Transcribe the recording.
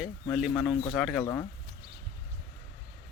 మళ్ళీ మనం ఇంకో చోటకి వెళ్దాం.